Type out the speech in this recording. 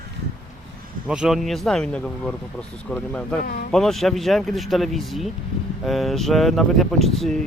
Może oni nie znają innego wyboru po prostu, skoro nie mają. Tak? Ponoć ja widziałem kiedyś w telewizji, że nawet Japończycy.